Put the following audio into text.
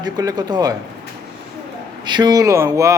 যোগ করলে কত হয়? 16।